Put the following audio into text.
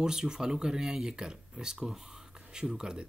Course जो follow कर रहे हैं ये कर इसको शुरू कर देते।